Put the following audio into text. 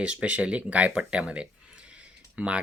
Specially गायपट्ट्यामध्ये.